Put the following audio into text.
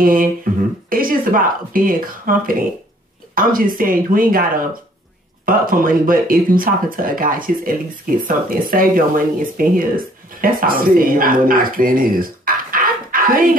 And it's just about being confident. I'm just saying you ain't gotta fuck for money, but if you talking to a guy, just at least get something. Save your money and spend his. That's all I'm saying. Save your money and spend his. You ain't